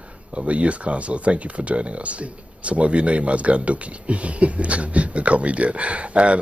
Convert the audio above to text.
of the Youth Council. Thank you for joining us. Thank you. Some of you know him as Gandoki, the comedian. And